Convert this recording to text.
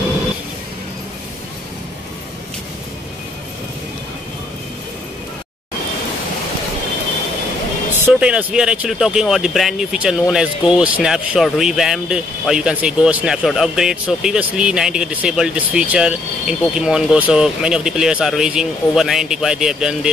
So trainers, we are actually talking about the brand new feature known as Go Snapshot Revamped, or you can say Go Snapshot Upgrade. So previously Niantic disabled this feature in Pokemon Go, so many of the players are raging over Niantic why they have done this.